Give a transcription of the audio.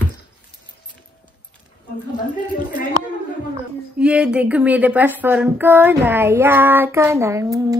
ये देखो मेरे पास फोन कौन आया, कौन आया?